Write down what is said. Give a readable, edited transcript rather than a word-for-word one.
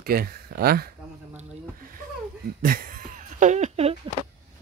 ¿Qué? ¿Ah? Estamos sembrando yuca.